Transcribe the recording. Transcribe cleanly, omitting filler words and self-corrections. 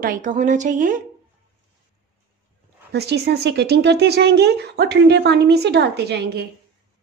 मोटाई का होना चाहिए। बस इस तरह से कटिंग करते जाएंगे और ठंडे पानी में इसे डालते जाएंगे।